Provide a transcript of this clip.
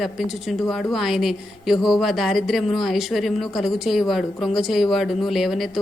రప్పించుచుండువాడు ఆయనే. యెహోవా దారిద్ర్యమును ఐశ్వర్యమును కలుగుచేయువాడు, కృంగచేయువాడును లేవనెత్తు.